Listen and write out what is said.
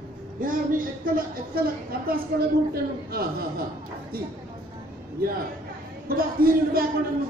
މިހާރު މީ އެއްކަލަ ކަރުދާސްކޮޅެއް ހުއްޓެއްނު. ތީ. ޔާ. ކޮބާ ތިހިރީ ނުބައިކޮޅެއްނު.